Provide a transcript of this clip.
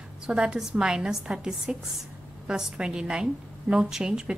So that is minus 36 plus 29, no change.